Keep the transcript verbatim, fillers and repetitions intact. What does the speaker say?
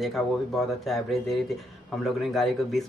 देखा, वो भी बहुत अच्छा एवरेज दे रही थी। हम लोगों ने गाड़ी को बीस।